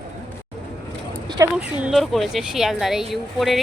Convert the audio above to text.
এটা খুব সুন্দর করেছে শিয়ালদার এই যে উপরের।